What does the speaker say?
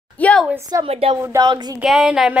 Yo, it's Summer Devil Dogs again. I'm